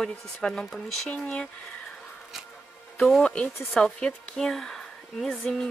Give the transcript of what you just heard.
Находитесь в одном помещении, то эти салфетки незаменимы.